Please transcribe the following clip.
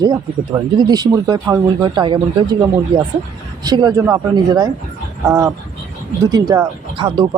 আপনি করতে পারেন। যদি দেশি মুরগি হয়, ফার্মি মুরগি হয়, টাইগার মুরগি হয়, যেগুলো মুরগি আছে সেগুলোর জন্য আপনারা নিজেরাই 2-3টা খাদ্য।